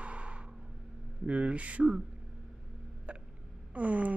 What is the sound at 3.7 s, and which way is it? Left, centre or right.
Speech, right.